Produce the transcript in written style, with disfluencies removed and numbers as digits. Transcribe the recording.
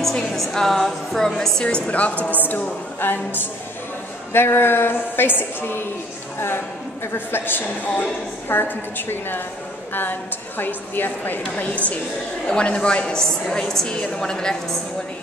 Paintings are from a series called After the Storm, and they're basically a reflection on Hurricane Katrina and the earthquake in Haiti. The one on the right is Haiti and the one on the left is New Orleans.